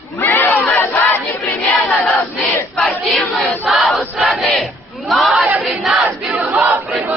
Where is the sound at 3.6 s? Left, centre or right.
Centre.